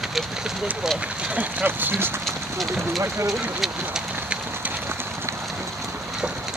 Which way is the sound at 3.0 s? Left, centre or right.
Right.